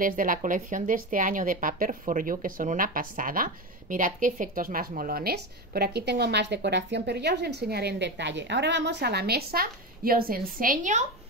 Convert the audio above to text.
De la colección de este año de Paper for You, que son una pasada. Mirad qué efectos más molones. Por aquí tengo más decoración, pero ya os enseñaré en detalle. Ahora vamos a la mesa y os enseño.